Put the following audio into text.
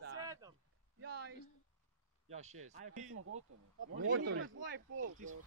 7. Ja isto. Ja 6. Ajde, mi smo gotovi. Gotovi. 2,5.